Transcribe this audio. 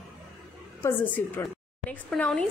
Possessive pronoun. Next pronoun is